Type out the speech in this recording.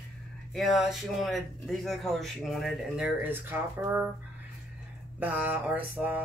Yeah, she wanted, these are the colors she wanted, and there is Copper by Artistloft.